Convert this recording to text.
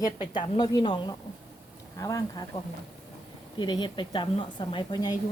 เฮ็ดประจำเนาะพี่น้องเนาะ หาว่างขากล่อง ที่ได้เฮ็ดประจำเนาะสมัยพ่อใหญ่อยู่